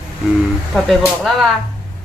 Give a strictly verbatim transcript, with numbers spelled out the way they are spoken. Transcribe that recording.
อืม พอไปบอกแล้วว่า